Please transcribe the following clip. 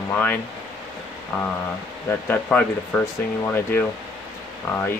Mine. That'd probably be the first thing you want to do. You